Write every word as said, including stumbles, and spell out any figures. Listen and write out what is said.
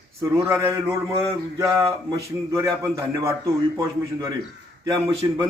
Server आलेल्या लोडमुळे ज्या मशीनद्वारे आपण धान्य वाटतो, विपॉश मशीनद्वारे, त्या मशीन बंद.